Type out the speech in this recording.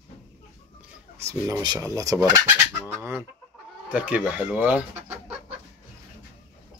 بسم الله ما شاء الله تبارك الرحمن، تركيبة حلوة.